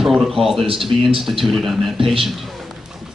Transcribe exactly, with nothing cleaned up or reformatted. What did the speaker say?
Protocol that is to be instituted on that patient.